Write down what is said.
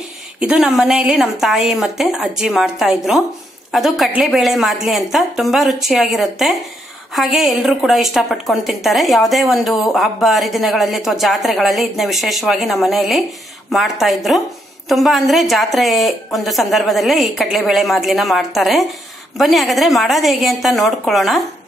ಇದು ನಮ್ಮ ಮನೆಯಲ್ಲಿ ನಮ್ಮ ತಾಯಿ ಮತ್ತೆ ಅಜ್ಜಿ ಮಾಡ್ತಾ ಇದ್ರು. ಅದು ಕಡಲೆಬೇಳೆ ಮಾದ್ಲಿ ಅಂತ ತುಂಬಾ ರುಚಿಯಾಗಿರುತ್ತೆ. ಹಾಗೆ ಎಲ್ಲರೂ ಕೂಡ ಇಷ್ಟಪಟ್ಕೊಂಡು ತಿಂತಾರೆ. ಯಾವುದೇ ಒಂದು ಹಬ್ಬ ಹರಿದಿನಗಳಲ್ಲಿ ಅಥವಾ ಜಾತ್ರೆಗಳಲ್ಲಿ ಇದನ್ನ ವಿಶೇಷವಾಗಿ ನಮ್ಮ ಮನೆಯಲ್ಲಿ ಮಾಡ್ತಾ ಇದ್ರು. ತುಂಬಾ ಅಂದ್ರೆ ಜಾತ್ರೆ ಒಂದು ಸಂದರ್ಭದಲ್ಲೇ ಈ ಕಡಲೆಬೇಳೆ ಮಾದ್ಲಿನ ಮಾಡ್ತಾರೆ. ಬನ್ನಿ ಹಾಗಾದ್ರೆ ಮಾಡೋದು ಹೇಗೆ ಅಂತ ನೋಡ್ಕೊಳ್ಳೋಣ.